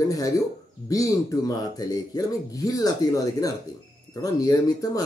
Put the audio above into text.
Have you been to Matale කියලා මේ ගිහිල්ලා තියෙනවද කියන අර්ථයෙන්. එතකොට නියමිතම.